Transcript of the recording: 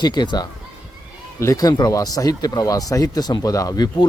लेखिकेचा लेखन प्रवास, साहित्य प्रवास, साहित्य संपदा विपुल.